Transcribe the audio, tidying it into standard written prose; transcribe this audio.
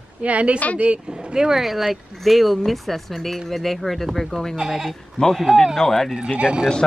Yeah, and they said they were like, they will miss us when they heard that we're going already. Most people didn't know that. They just.